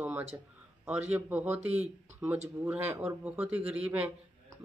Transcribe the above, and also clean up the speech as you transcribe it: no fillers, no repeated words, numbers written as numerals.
Much. और ये बहुत ही मजबूर हैं और बहुत ही गरीब हैं।